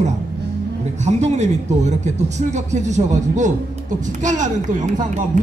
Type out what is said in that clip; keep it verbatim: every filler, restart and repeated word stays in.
우리 감독님이 또 이렇게 또 출격해 주셔가지고 또 기깔나는 또 영상과.